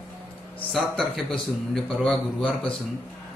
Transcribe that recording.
7 तारखेपासून म्हणजे परवा गुरुवारपासून.